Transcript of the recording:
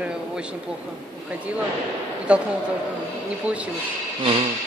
Очень плохо выходила и толкнула тоже, не получилось. Угу.